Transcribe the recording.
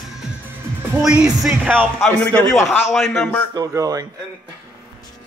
Please seek help. I'm going to give you a hotline number. It's still going. And.